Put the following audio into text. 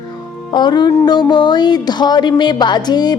অরণ্যময় ধর্মে বাজে।